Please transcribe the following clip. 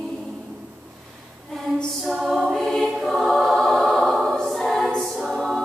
And so it goes, and so.